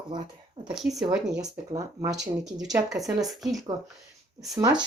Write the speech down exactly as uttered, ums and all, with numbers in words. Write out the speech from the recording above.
Отакі сьогодні я спекла маченики. Дівчатка, це наскільки смачно.